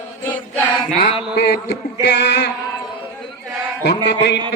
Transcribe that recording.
నాలో దుర్గా, కొండపైన.